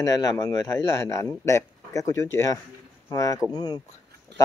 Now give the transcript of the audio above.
Nên là mọi người thấy là hình ảnh đẹp các cô chú anh chị ha. Hoa cũng.